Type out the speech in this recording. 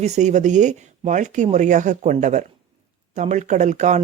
செய்வதையே வாழ்க்கை முறையாக கொண்டவர். தமிழ்கடல்.